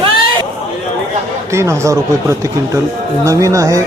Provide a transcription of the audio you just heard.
3000 रुपये प्रति क्विंटल. नवीन आहे.